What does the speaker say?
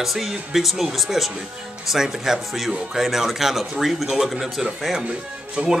I see you, Big Smooth especially. Same thing happened for you, okay? Now on the count of three, we're gonna welcome them to the family. So who wanna